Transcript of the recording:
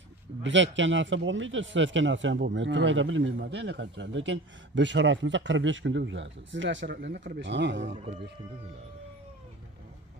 Biz aytgan narsa bo'lmaydi, siz aytgan narsa ham bo'lmaydi. Tuvayda bilmayman endi qancha, lekin biz sharoitimizda 45 kunda uzadi. Sizlar sharoitlarida 45 kunda. Ha, 45 kunda uziladi.